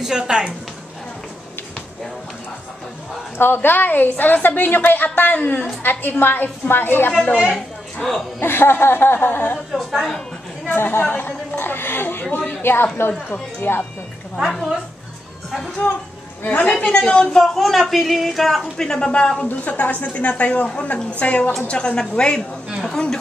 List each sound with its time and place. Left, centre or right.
0.0 s a woman's voice: centre
3.3 s a woman's voice: left
7.5 s a sound: centre
8.4 s speech: left
9.7 s a woman's voice: centre
9.9 s a woman's voice: centre
10.7 s a woman's voice: left
14.3 s a man's voice: centre
16.4 s a woman's voice: left
16.8 s a woman's voice: centre
17.6 s a man's voice: centre